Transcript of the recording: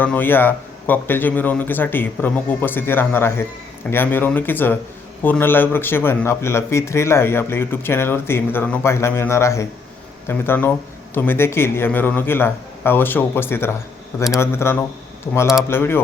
या कॉकटेलच्या मिरवणुकीसाठी प्रमुख उपस्थिती राहणार आहेत आणि या मिरवणुकीचं पूर्ण लाईव्ह प्रक्षेपण आपल्याला P3 live या आपल्या यूट्यूब चॅनलवरती मित्रांनो पाहायला मिळणार आहे. तर मित्रांनो, तुम्ही देखील या मिरवणुकीला अवश्य उपस्थित राहा. धन्यवाद मित्रांनो. तुम्हाला आपला व्हिडिओ.